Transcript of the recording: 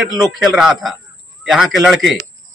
लोग खेल रहा था यहाँ के लड़के।